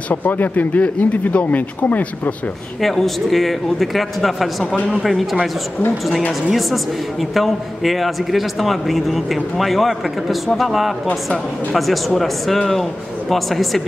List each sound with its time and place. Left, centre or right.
0.1 s speech: left
2.8 s a man's voice: centre
6.5 s a man's voice: centre